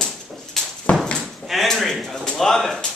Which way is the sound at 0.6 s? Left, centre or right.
Centre.